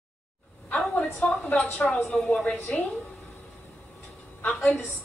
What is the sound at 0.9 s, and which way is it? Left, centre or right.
A woman's voice, left.